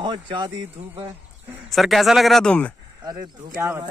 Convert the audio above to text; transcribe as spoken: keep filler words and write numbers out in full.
बहुत ज्यादा धूप है। सर कैसा लग रहा है धूप में? अरे धूप क्या।